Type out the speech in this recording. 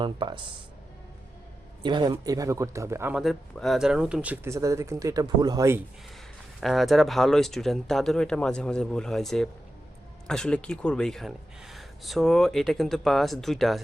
5। এভাবে করতে হবে। আমাদের যারা নতুন শিখতেছে তাদের কিন্তু এটা ভুল হয়ই, যারা ভালো স্টুডেন্ট তাদেরও এটা মাঝে মাঝে ভুল হয় যে আসলে কি করবে এখানে। সো এটা কিন্তু 5 দুইটা আছে।